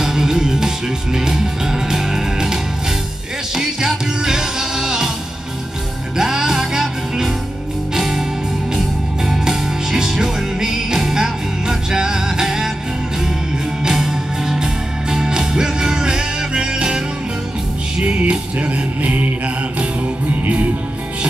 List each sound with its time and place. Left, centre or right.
0.0 s music: centre
6.1 s music: centre
13.8 s music: centre
18.0 s music: right
20.4 s music: right